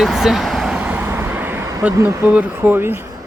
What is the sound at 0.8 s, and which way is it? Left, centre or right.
Vehicle, right.